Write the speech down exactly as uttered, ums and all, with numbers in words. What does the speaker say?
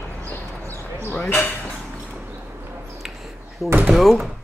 All right, here we go.